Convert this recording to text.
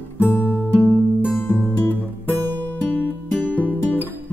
(no speech)